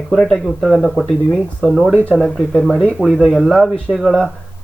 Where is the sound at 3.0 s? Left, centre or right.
Centre.